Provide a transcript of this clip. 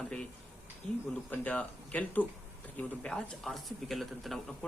ಅಂದ್ರೆ ಈ ಒಂದು ಪಂದ್ಯ ಗೆಲ್ತು, ಈ ಒಂದು ಮ್ಯಾಚ್ RCB ಗೆಲ್ಲುತ್ತೆ ಅಂತ ನಾವು.